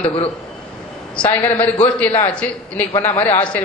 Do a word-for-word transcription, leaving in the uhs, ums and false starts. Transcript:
குரு. சாயங்காலம் மாதிரி கோஷ்டி எல்லாம் ஆச்சு. இன்னைக்கு பண்ண மாதிரி ஆச்சரியம்.